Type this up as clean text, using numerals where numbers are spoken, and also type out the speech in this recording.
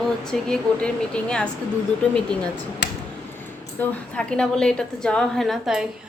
হচ্ছে গিয়ে গোটের মিটিংয়ে, আজকে দুটো মিটিং আছে, তো থাকি না বলে এটা তো যাওয়া হয় না, তাই।